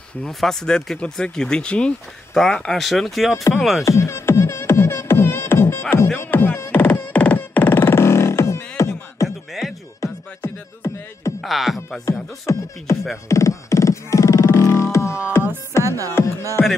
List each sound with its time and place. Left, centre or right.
0.2 s speech: centre
3.8 s music: left
9.5 s music: centre
10.4 s beatboxing: left
11.4 s music: centre
12.1 s speech: left
13.3 s music: left
16.2 s speech: left